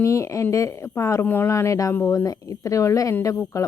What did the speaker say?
ഇനി എന്റെ പാറുമോളാണ് ഇടാൻ പോകുന്നത്. ഇത്രയേ ഉള്ളൂ എന്റെ പൂക്കളം.